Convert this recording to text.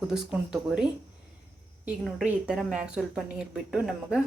ಕುದಿಸ್ಕೊಂಡು ತಗೋರಿ. ಈಗ ನೋಡ್ರಿ, ಈ ಥರ ಮ್ಯಾಗ ಸ್ವಲ್ಪ ನೀರು ಬಿಟ್ಟು ನಮಗೆ.